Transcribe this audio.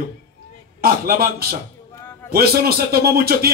Alabanza. Por eso no se tomó mucho tiempo.